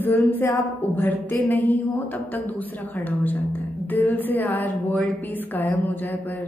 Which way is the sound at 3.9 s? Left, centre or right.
Left.